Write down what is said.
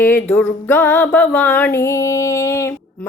Durga Bhavani.